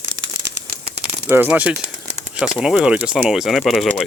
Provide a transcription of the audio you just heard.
Значить, зараз воно вигорить і становиться, не переживай.